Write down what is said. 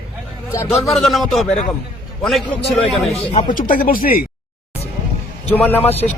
10-12 জনের মতো হবে এরকম, অনেক লোক ছিল এখানে এসে। আপনি চুপ থাকতে বলছি। জুমার নামাজ শেষ।